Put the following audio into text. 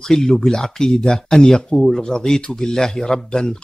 يخل بالعقيدة أن يقول رضيت بالله ربا.